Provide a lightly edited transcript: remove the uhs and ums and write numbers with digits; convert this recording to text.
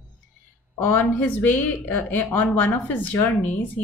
On his way, on one of his journeys, he